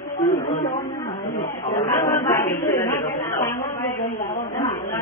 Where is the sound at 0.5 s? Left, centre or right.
Centre.